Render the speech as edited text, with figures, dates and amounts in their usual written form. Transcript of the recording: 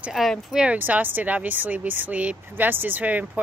If we are exhausted, obviously we sleep. Rest is very important.